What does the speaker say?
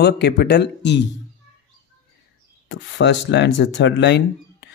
होगा capital E. तो first line से थर्ड लाइन।